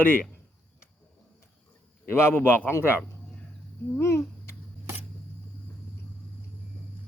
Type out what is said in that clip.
อรี่ สิว่าบ่บอกของแซ่บ